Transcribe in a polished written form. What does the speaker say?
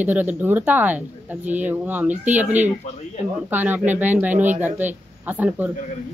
इधर उधर ढूंढता है, तब जी ये वहाँ मिलती है अपनी खाना अपने बहन बहनों ही घर पे हसनपुर।